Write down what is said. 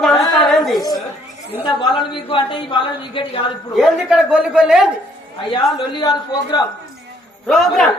ఏంది? ఇంత బాలలు వీకు అంటే ఈ బాలలు వీకేటి కాదు ఇప్పుడు. ఏంది ఇక్కడ గొల్లి గొల్లి ఏంది? అయ్యా, లొల్లి కాదు, ప్రోగ్రామ్. ప్రోగ్రామ్.